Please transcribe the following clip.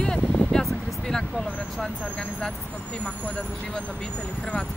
Ja sam Kristina Kolovrat, članica organizacijskog tima Hoda za život obitelji Hrvatskog.